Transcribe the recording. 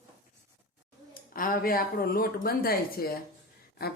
આ હવે આપણો લોટ બંધાય છે. આ.